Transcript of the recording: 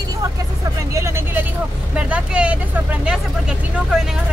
Dijo que se sorprendió y la Nelly le dijo, ¿verdad que es de sorprenderse? Porque aquí nunca vienen a